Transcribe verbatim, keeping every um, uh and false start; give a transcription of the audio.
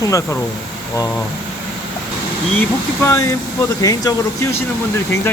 날카로워. 와. 이 porcupine puffer도 개인적으로 키우시는 분들이 굉장히